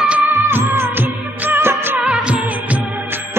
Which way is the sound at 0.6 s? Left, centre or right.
Right.